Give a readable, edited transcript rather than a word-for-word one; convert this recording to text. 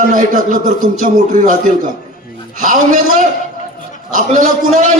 नाही टाकलं तर तुमच्या मोटरी राहतील का? हा उमेदवार आपल्याला कुणाला?